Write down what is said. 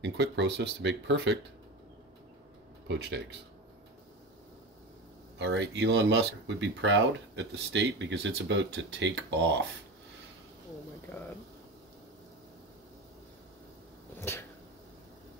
And quick process to make perfect poached eggs. All right, Elon Musk would be proud at the state because it's about to take off. Oh my God.